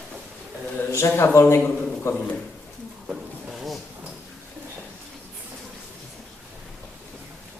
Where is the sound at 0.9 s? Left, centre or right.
Left.